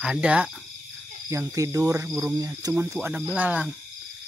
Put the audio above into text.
Ada yang tidur burungnya, cuman tuh ada belalang.